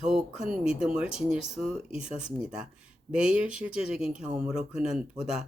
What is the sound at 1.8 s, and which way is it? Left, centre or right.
Speech, left.